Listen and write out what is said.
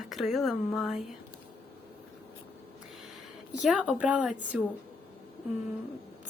Крила має. Я обрала цю.